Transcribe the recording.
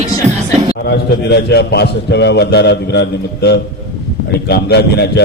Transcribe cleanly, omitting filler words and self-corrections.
शिक्षणासाठी. महाराष्ट्र दिनाच्या 65व्या वर्धापन दिनानिमित्त आणि कामगार दिनाच्या.